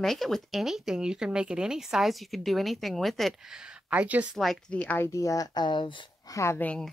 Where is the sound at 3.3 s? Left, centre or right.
Centre.